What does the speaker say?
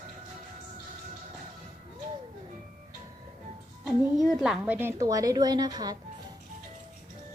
อันนี้ยืดหลังไปในตัวได้ด้วยนะคะ